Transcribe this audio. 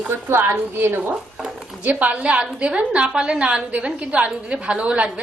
একটু আলু দিয়ে নেবো, যে পারলে আলু দেবেন, না পারলে না আলু দেবেন, কিন্তু আলু দিলে ভালোও লাগবে।